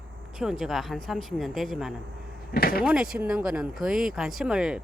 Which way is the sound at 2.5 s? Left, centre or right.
Left.